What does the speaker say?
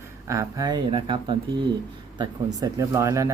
อาบให้นะครับ ตอนที่ตัดขนเสร็จเรียบร้อยแล้วนะ